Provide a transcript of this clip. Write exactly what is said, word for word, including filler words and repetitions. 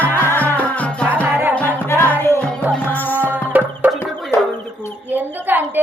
బంగారు బంగారు బొమ్మ. చిన్నపోయావెందుకు? ఎందుకంటే.